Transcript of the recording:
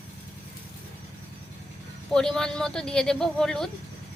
পরিমাণ মতো দিয়ে দেব হলুদ।